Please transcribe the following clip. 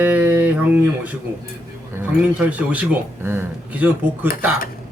형님 오시고 박민철 씨 오시고 기존 보크 딱.